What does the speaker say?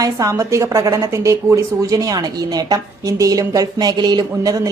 സാമ്പത്തിക പ്രകടനത്തിന്റെ കൂടി സൂചനയാണ് ഈ നേട്ടം. ഇന്ത്യയിലും ഗൾഫ് മേഖലയിലും ഉന്നത.